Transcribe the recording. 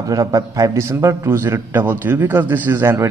Update by 5 December 2022, because this is Android.